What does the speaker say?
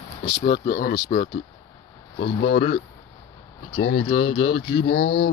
Expect the unexpected. That's about it. Gotta keep on.